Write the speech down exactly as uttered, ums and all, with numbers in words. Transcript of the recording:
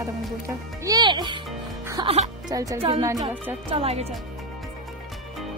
ये चल चल गिरना नहीं, चल चल आगे चल।